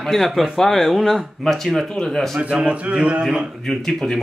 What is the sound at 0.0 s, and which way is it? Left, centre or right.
Speech, centre.